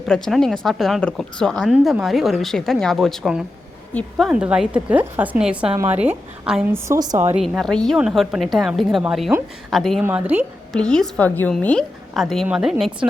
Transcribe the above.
பிரச்சனை நீங்கள் சாப்பிட்டதால இருக்கும். ஸோ அந்த மாதிரி ஒரு விஷயத்தை ஞாபகம் வச்சுக்கோங்க. இப்போ அந்த வயிற்றுக்கு ஃபஸ்ட் நேர் சொன்ன மாதிரி "I am so sorry, நிறைய ஒன்று ஹர்ட் பண்ணிட்டேன்" அப்படிங்கிற மாதிரியும், அதே மாதிரி "Please forgive me", அதே மாதிரி நெக்ஸ்ட்.